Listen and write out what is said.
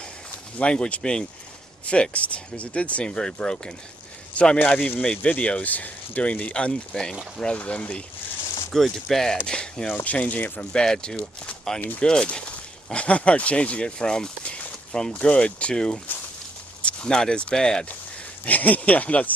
Language being fixed, because it did seem very broken. So, I mean, I've even made videos doing the unthing rather than the good bad, you know, changing it from bad to ungood, or changing it from good to not as bad. Yeah, that's